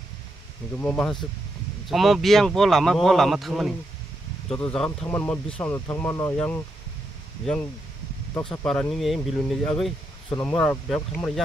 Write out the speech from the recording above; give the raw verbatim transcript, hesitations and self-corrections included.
Hingke mo mahasuk. Omo biyang bo lama bo lama thangmani. Joto jaga thangmani mo Bisram thangmano yang yang Toksa para nini biluni agoi Sonamura bebak thangmani.